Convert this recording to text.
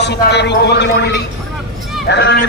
గారు గోగులమూడి, ఎర్రని.